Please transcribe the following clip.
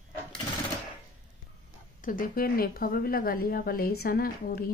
तो देखो ये नेफा पे भी लगा लिया आप लेस है ना, और।